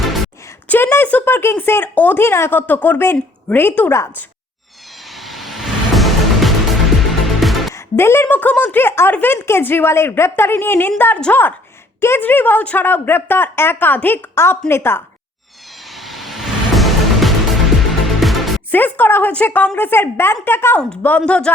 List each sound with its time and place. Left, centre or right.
0.8 s a woman's voice: left
2.2 s a woman's voice: left
5.0 s music: centre
7.7 s music: left
8.2 s a woman's voice: left
14.3 s a woman's voice: left
15.9 s music: centre
18.7 s a woman's voice: left
21.2 s speech: centre